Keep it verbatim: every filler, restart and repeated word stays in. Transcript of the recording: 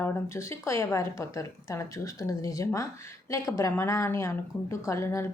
రావడం చూసి కొయ్యబారిపోతారు. తను చూస్తున్నది నిజమా లేక భ్రమనా అని అనుకుంటూ కళ్ళు.